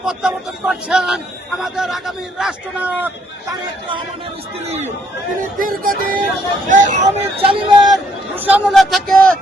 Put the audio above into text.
প্রত্যাবর্তন করছেন আমাদের আগামী রাষ্ট্রনায়ক তারেক রহমানের স্ত্রী। তিনি দীর্ঘদিন এই আওয়ামী জালিমের রোষানলে থেকে।